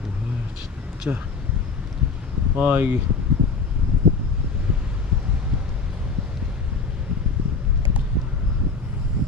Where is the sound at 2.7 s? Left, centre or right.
Right.